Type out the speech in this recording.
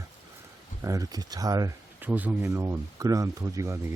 이렇게 잘 조성해 놓은 그러한 토지가 되겠습니다.